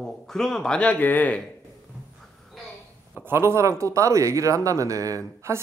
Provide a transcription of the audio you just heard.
그러면 만약에 네. 과로사랑 또 따로 얘기를 한다면은.